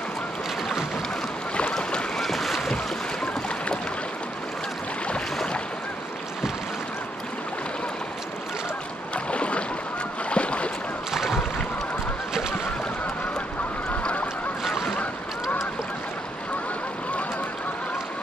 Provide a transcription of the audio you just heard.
(no speech)